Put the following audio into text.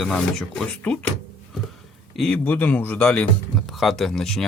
Динамічок ось тут. І будемо вже далі напихати начиння.